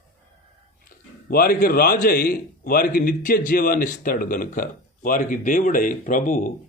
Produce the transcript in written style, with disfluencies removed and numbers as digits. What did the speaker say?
వారికి రాజై వారికి నిత్య జీవాన్ని ఇస్తాడు గనుక వారికి దేవుడై ప్రభువు.